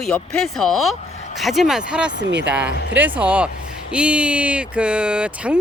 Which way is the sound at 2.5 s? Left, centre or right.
Centre.